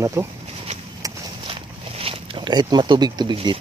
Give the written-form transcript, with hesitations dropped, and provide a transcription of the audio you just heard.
Na to. Kahit matubig-tubig dito.